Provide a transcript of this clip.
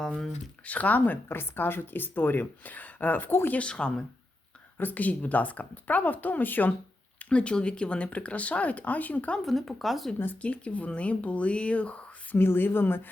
Шрами розкажуть історію. В кого є шрами? Розкажіть, будь ласка. Справа в тому, що, ну, чоловіки вони прикрашають, а жінкам вони показують, наскільки вони були сміливими.